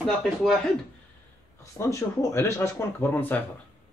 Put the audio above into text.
ناقص واحد خصنا نشوفو علاش غتكون كبر من صفر.